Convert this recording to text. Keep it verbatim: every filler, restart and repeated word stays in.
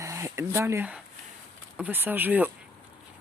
Далі висаджую.